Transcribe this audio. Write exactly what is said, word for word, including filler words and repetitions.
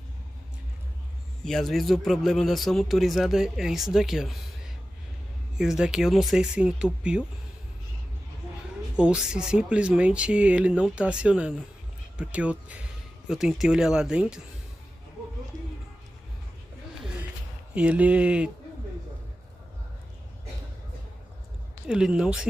E às vezes o problema da sua motorizada é isso daqui, ó. Esse daqui eu não sei se entupiu ou se simplesmente ele não tá acionando. Porque eu, eu tentei olhar lá dentro e ele, ele não se